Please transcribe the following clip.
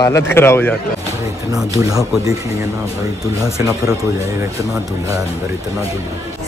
हालत खराब हो जाता है। अरे इतना दूल्हा को देख लिए ना भाई, दूल्हा से नफरत हो जाएगा, इतना दूल्हा है अंदर, इतना दूल्हा।